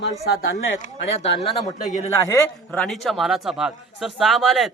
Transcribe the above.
महाल, सहा दालनं आहेत आणि या दालनांना म्हटलं गेलेलं आहे राणीच्या महालाचा भाग. सर, सहा महाल आहेत.